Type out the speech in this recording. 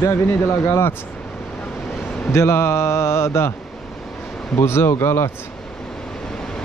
Abia venit de la Galați. De la, da, Buzău, Galați.